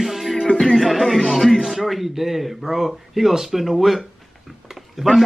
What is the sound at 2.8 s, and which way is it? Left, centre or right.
Speech, centre.